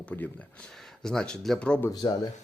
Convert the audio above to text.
Подібне. Значить, для проби взяли.